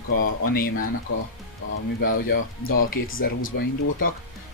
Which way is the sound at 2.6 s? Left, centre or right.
Left.